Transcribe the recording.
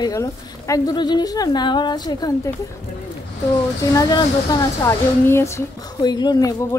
হয়ে গেল। এক দুটো জিনিস না নেওয়ার আছে এখান থেকে, তো চেনা জানা দোকান আছে, আগেও নিয়েছি, ওইগুলো নেবো বলে।